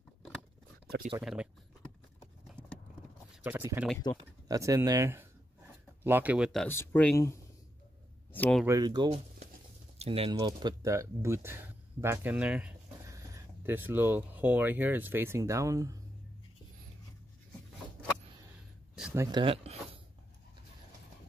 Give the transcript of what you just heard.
That's in there. Lock it with that spring. It's all ready to go. And then we'll put that boot back in there. This little hole right here is facing down. Just like that.